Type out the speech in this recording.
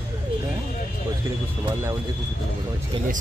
Coach के लिए कुछ सामान लाया हूँ, देखो कितना बड़ा। कोच के लिए।